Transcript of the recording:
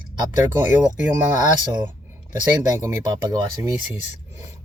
After kong i-walk yung mga aso, the same time kung may papagawa si Mrs.